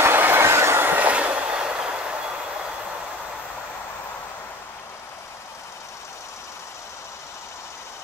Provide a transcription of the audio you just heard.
(no speech)